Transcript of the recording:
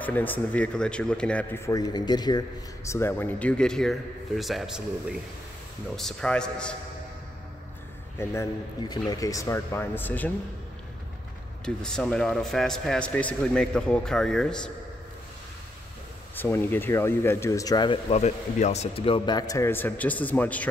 Confidence in the vehicle that you're looking at before you even get here, so that when you do get here, there's absolutely no surprises. And then you can make a smart buying decision. Do the Summit Auto FastPass, basically make the whole car yours. So when you get here, all you gotta do is drive it, love it, and be all set to go. Back tires have just as much